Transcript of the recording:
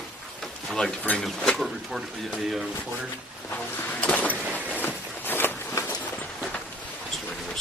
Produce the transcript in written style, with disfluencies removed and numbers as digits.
I'd like to bring a court reporter. Just regular.